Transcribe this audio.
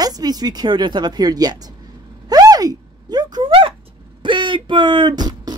SB3 characters have appeared yet. Hey! You're correct! Big Bird!